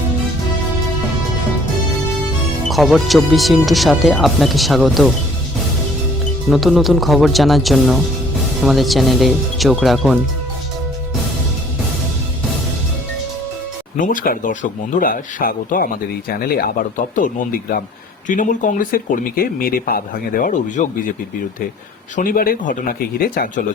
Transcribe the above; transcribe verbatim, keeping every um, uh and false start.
খবর চব্বিশ ইন্টুর সাথে আপনাকে স্বাগত। নতুন নতুন খবর জানার জন্য আমাদের চ্যানেলে চোখ রাখুন। নমস্কার দর্শক বন্ধুরা, স্বাগত আমাদের এই চ্যানেলে। আবারও তপ্ত নন্দীগ্রাম। তৃণমূল কংগ্রেসের কর্মীকে মেরে পা ভাঙে দেওয়ার অভিযোগ বিজেপির বিরুদ্ধে। শনিবারের ঘটনাকে ঘিরে চাঞ্চল্য।